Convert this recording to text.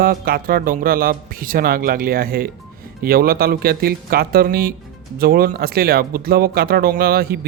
कात्रा डोंगराला भीषण आग लागली आहे. येवला तालुक्यातील कातरणी जवळून असलेल्या बुधला व कात्रा डोंगराला ही.